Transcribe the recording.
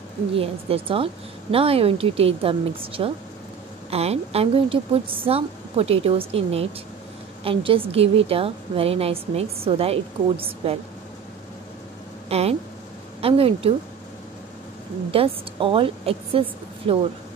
Yes, that's all. Now I'm going to take the mixture and I'm going to put some potatoes in it and just give it a very nice mix so that it coats well. And I'm going to dust all excess flour.